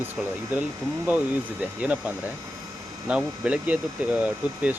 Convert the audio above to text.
ಇದರಲ್ಲಿ ತುಂಬ ಯೂಸ್ ಇದೆ. ಏನಪ್ಪ ಅಂದರೆ, ನಾವು ಬೆಳಗ್ಗೆ ಎದ್ದು ಟೂತ್ಪೇಸ್ಟ್.